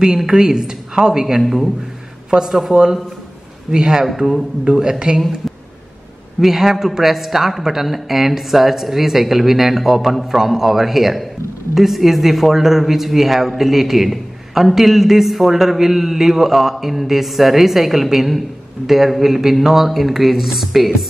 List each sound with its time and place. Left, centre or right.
0.2 s a woman's voice: centre
1.4 s a man's voice: centre
2.7 s a woman's voice: centre
4.0 s a man's voice: centre
4.6 s a woman's voice: centre
6.4 s a man's voice: centre